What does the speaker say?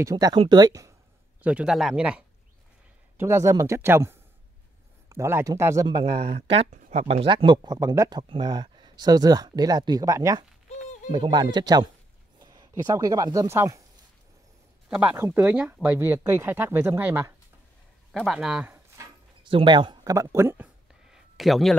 Chúng ta không tưới rồi chúng ta làm như này. Chúng ta dâm bằng chất trồng. Đó là chúng ta dâm bằng cát hoặc bằng rác mục hoặc bằng đất hoặc xơ dừa. Đấy là tùy các bạn nhé. Mình không bàn về chất trồng. Thì sau khi các bạn dâm xong, các bạn không tưới nhé, bởi vì cây khai thác về dâm ngay mà. Các bạn dùng bèo, các bạn quấn kiểu như là.